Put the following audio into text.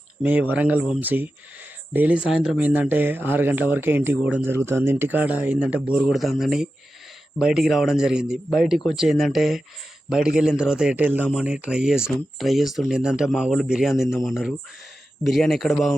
మీ Warangal Vamsi. Daily సాయంత్రం ఏంటంటే 6 గంటల వరకే ఇంటికి పోవడం జరుగుతుంది. ఇంటికాడ ఏంటంటే బోర్ కొడుతుందని బయటికి రావడం జరిగింది. బయటికి వచ్చి ఏంటంటే బయటికి వెళ్ళిన తర్వాత ఎటు వెళ్దామని ట్రై చేసినాం. ట్రై చేస్తుంటే ఏంటంటే మా వాళ్ళు బిర్యానీ తిందామన్నారు. బిర్యానీ ఎక్కడ బాగుంటుంది?